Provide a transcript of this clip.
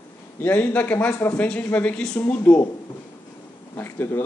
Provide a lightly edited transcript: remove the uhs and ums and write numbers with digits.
E aí, daqui mais para frente, a gente vai ver que isso mudou na arquitetura.